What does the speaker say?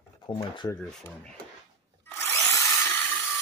Pull my trigger for me.